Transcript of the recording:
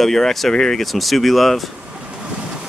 WRX over here, you get some Subi love.